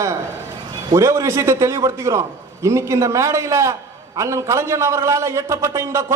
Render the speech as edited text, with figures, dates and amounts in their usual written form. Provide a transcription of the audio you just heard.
ஒரே ஒரு விஷயத்தை தெளிவுபடுத்திக்கிறோம். இன்னைக்கு இந்த மேடையில அண்ணன் கலைஞன் அவர்களால் ஏற்றப்பட்ட இந்த